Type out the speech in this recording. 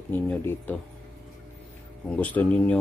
Ninyo dito. Kung gusto ninyo.